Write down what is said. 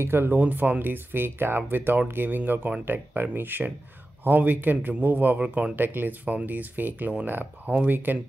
Take a loan from these fake app without giving a contact permission. How we can remove our contact list from these fake loan app. How we can